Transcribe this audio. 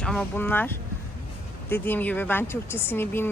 Ama bunlar, dediğim gibi, ben Türkçesini bilmiyorum.